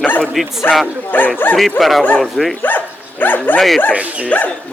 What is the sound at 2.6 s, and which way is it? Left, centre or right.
Speech, left.